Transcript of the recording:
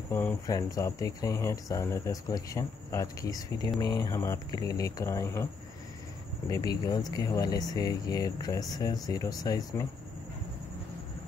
Friends, आप देख रहे हैं designer dress collection. आज की इस वीडियो में हम आपके लिए लेकर आए हैं बेबी गर्ल्स के हवाले से ये ड्रेस है ज़ीरो साइज़ में।